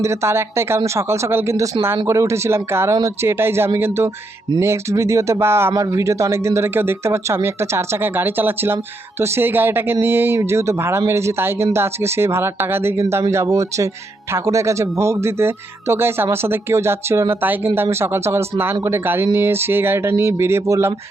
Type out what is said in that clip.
তার একটাই কারণ, সকাল সকাল কিন্তু স্নান করে উঠেছিলাম। কারণ হচ্ছে এটাই যে আমি কিন্তু নেক্সট ভিডিওতে বা আমার ভিডিওতে অনেক দিন ধরে কেউ দেখতে পাচ্ছ আমি একটা চার চাকা গাড়ি চালাচ্ছিলাম। তো সেই গাড়িটাকে নিয়েই যেহেতু ভাড়া মেরেছি, তাই কিন্তু আজকে সেই ভাড়ার টাকা দিয়ে কিন্তু আমি যাব হচ্ছে ঠাকুরের কাছে ভোগ দিতে। তো গাইস, আমার সাথে কেউ যাচ্ছিলো না, তাই কিন্তু আমি সকাল সকাল স্নান করে গাড়ি নিয়ে সেই গাড়িটা নিয়ে বেরিয়ে পড়লাম।